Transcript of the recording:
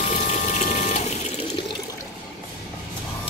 (no speech)